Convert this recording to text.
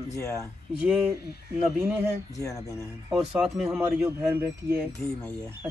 जी हाँ। ये नबीने हैं? जी हाँ, नबीने हैं। और साथ में हमारी जो बहन बैठी है? जी मैं ये।